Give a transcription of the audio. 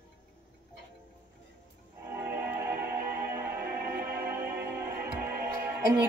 And you